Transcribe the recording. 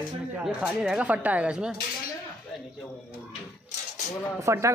ये खाली रहेगा, फट्टा आएगा इसमें, फट्टा।